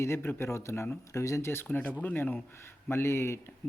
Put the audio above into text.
ఇదే ప్రిపేర్ అవుతున్నాను. రివిజన్ చేసుకునేటప్పుడు నేను మళ్ళీ.